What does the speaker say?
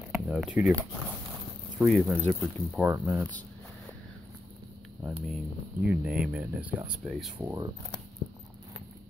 You know, three different zippered compartments. I mean, you name it, and it's got space for it.